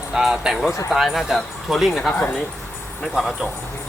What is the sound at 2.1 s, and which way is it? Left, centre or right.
Speech, left.